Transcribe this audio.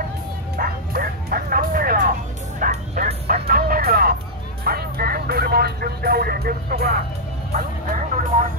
Đặc biệt bánh nóng mới lò, đặc biệt bánh nóng mới lò, bánh tráng Doraemon nhân dâu và nhân sô cô la, bánh tráng Doraemon.